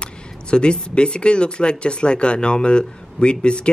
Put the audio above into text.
So this basically looks like just like a normal wheat biscuit.